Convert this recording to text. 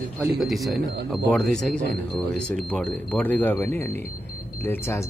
अलिकति छ होइन, अब बढ्दैछ कि छैन? हो, यसरी बढ्दै बढ्दै गयो भने अनि चार्ज।